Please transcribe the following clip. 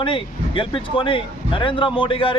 గెలిపించుకొని నరేంద్ర మోడీ గారి.